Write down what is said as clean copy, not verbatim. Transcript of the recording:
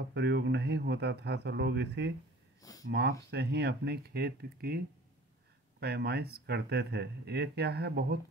प्रयोग नहीं होता था, तो लोग इसी माप से ही अपने खेत की पैमाइश करते थे। ये क्या है, बहुत।